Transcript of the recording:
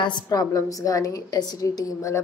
Gas problems కానీ, acidity, మల.